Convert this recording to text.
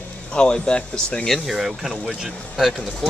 How I back this thing in here, I kind of wedge it back in the corner.